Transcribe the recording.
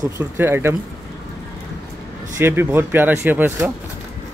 खूबसूरत है item, shape भी बहुत प्यारा शेप है इसका।